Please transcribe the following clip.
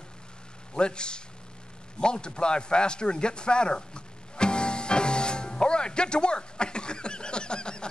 Let's multiply faster and get fatter. All right, get to work.